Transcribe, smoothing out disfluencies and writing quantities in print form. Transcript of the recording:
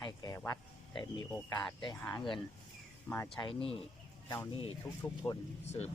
ให้แก่วัดได้มีโอกาสได้หาเงิน มาใช้หนี้เจ้าหนี้ทุกๆคนสืบ